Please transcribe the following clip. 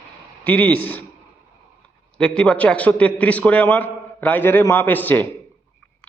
30। দেখতেই পাচ্ছ 133 করে আমার রাইজারের মাপ এসছে।